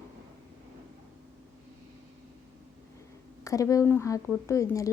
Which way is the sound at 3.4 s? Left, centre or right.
Centre.